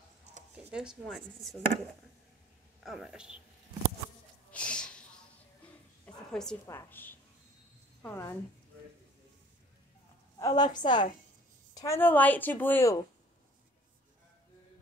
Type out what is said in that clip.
Okay, there's one. Let's go look at that one. Oh my gosh. It's supposed to flash. Hold on. Alexa, turn the light to blue.